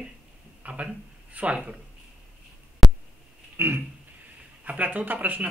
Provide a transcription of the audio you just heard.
आपण सॉल्व करू. आपला चौथा प्रश्न.